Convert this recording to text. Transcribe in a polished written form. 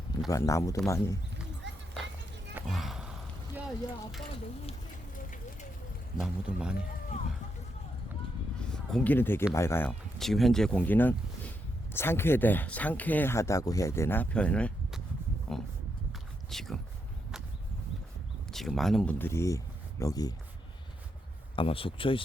이봐, 나무도 많이. 와, 나무도 많이. 이봐. 공기는 되게 맑아요. 지금 현재 공기는 상쾌하다고 해야 되나 표현을. 지금 많은 분들이 여기 아마 속초에.